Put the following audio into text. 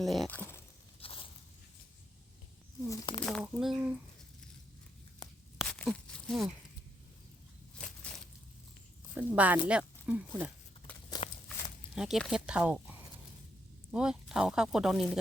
แหละ อีกดอกหนึ่ง มันบานแล้ว พู้นน่ะ หาเก็บเห็ดเฒ่า โอ้ย เฒ่าคักโพดดอกนี้